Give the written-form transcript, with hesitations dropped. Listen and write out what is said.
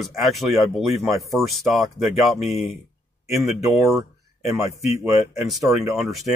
Was actually, I believe, my first stock that got me in the door and my feet wet and starting to understand.